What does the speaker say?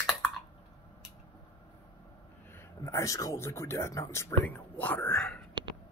An ice cold Liquid Death Mountain Spring water.